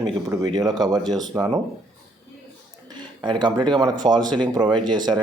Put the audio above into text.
మీకు ఇప్పుడు వీడియోలో కవర్ చేస్తున్నాను. అండ్ కంప్లీట్గా మనకు fall ceiling provide చేశారు.